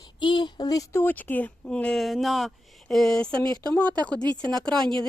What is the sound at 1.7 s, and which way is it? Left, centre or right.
Speech, centre.